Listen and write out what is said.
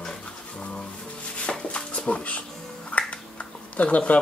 Spójrz. Tak naprawdę.